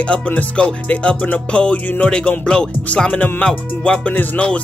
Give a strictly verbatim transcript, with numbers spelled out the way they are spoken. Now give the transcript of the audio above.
Up in the scope, they up in the pole, you know they gon' blow. You sliming them out, you whopping his nose.